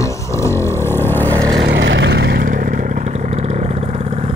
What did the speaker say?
(no speech)